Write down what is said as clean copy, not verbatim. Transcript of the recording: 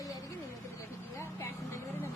ആയിരിക്കും നിങ്ങൾക്ക് ഇത് ലഭിക്കുക. Cash on delivery.